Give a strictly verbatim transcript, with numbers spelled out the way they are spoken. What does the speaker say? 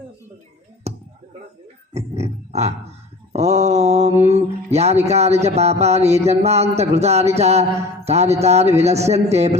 ఆ. ఓం యాని కాని చ పాపాని జన్మాంతకృతాని చ తాని తాని వినశ్యంతే.